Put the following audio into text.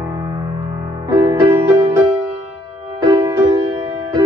(no speech)